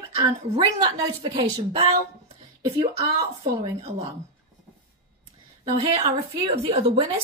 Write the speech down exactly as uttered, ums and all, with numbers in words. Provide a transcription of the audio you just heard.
And ring that notification bell if you are following along. Now here are a few of the other winners.